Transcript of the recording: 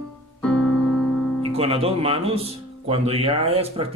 Y con las dos manos, cuando ya hayas practicado.